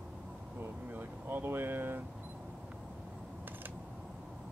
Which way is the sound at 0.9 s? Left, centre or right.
Right.